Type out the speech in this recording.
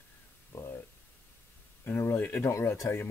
But and it don't really tell you.